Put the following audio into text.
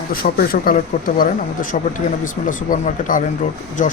আমাদের শপে এসেও কালেক্ট করতে পারেন। আমাদের শপের ঠিকানা বিসমিল্লাহ super market, RN road, Jessore.